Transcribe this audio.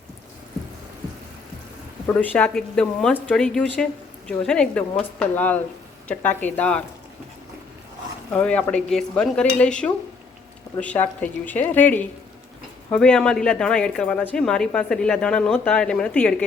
આપણું શાક એકદમ મસ્ત ચડી ગયું છે. જો છે ને, એકદમ મસ્ત લાલ ચટાકેદાર. હવે આપણે ગેસ બંધ કરી લઈશું. આપણું શાક થઈ ગયું છે રેડી. હવે આમાં લીલા ધાણા એડ કરવાના છે. મારી પાસે લીલા ધાણા નહોતા એટલે મેં નથી એડ.